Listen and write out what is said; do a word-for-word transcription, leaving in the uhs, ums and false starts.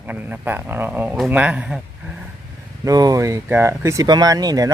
กันนะปากเอาเอาลงมา โดยก็คือสิประมาณนี้แหละเนาะ.